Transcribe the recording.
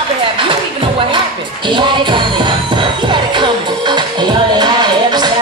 Behalf. You don't even know what happened. He had it coming. He had it coming. He only had himself.